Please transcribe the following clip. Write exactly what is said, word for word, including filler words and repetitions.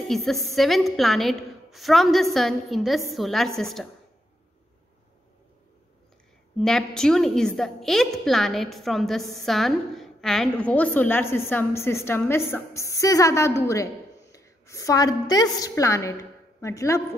Is the seventh planet from the sun in the solar system. Neptune is the eighth planet from the sun and वो solar system system में सबसे ज़्यादा दूर है, farthest planet, मतलब।